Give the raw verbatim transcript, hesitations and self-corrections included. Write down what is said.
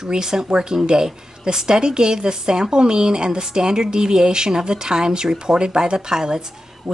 Recent working day. The study gave the sample mean and the standard deviation of the times reported by the pilots.